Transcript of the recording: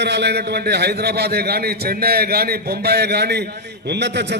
నగరాలైనటువంటి హైదరాబాదే కానీ, చెన్నై కానీ, బొంబాయి కానీ ఉన్నత.